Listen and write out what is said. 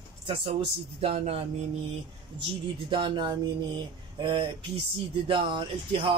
تەسەوسی ددان نامینی، جیری ددان نامینی، پیسی ددان، التهاب.